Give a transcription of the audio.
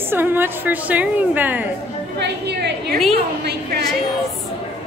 So much for sharing that. Right here at your home, my friend. Cheese.